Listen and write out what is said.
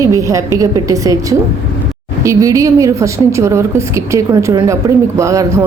ఇవి హ్యాపీగా పెట్టేసేయచ్చు. ఈ వీడియో మీరు ఫస్ట్ నుంచి చివరి వరకు స్కిప్ చేయకుండా చూడండి, అప్పుడే మీకు బాగా అర్థమవుతుంది.